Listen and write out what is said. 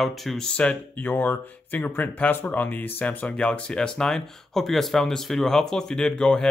How to set your fingerprint password on the Samsung Galaxy S9. Hope you guys found this video helpful. If you did, go ahead.